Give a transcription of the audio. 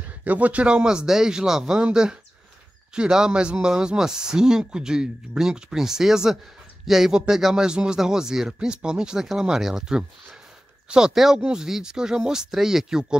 Eu vou tirar umas 10 de lavanda, tirar mais umas 5 de brinco de princesa, e aí vou pegar mais umas da roseira, principalmente daquela amarela, turma. Só tem alguns vídeos que eu já mostrei aqui o como.